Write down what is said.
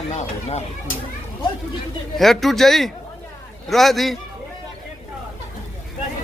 हे टूट जाई, रह दी।